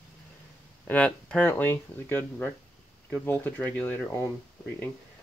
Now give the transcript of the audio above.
And that apparently is a good voltage regulator ohm reading.